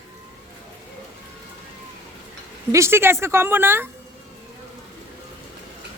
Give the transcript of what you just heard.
বৃষ্টি কি আজকে কমবো না?